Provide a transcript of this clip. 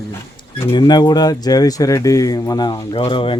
నిన్న కూడా జగదీశ్వర్ రెడ్డి మన గౌరవ.